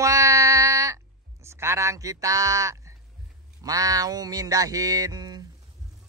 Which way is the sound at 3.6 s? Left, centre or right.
Centre.